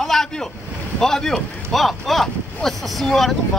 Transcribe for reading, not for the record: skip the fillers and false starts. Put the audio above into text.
Olha lá, Bill. Ó, Bill. Ó, ó. Nossa senhora, não vai.